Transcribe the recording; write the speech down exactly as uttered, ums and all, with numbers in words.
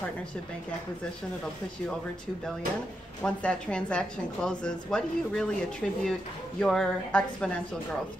Partnership Bank acquisition, it'll push you over two billion dollars. Once that transaction closes, what do you really attribute your exponential growth